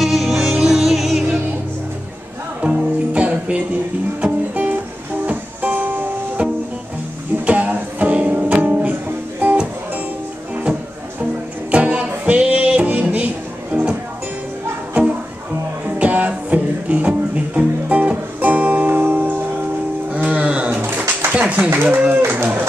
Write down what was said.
You got a friend in me. You got a friend in me. You got a friend in me. You got a friend in me. Kind of change it up a little bit.